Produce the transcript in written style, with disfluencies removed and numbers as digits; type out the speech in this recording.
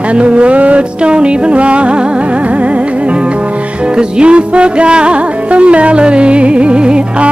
And the words don't even rhyme, 'cause you forgot the melody.